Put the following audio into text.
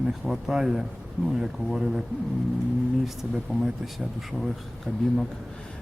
Не вистачає, ну, як говорили, місця, де помитися, душових кабінок.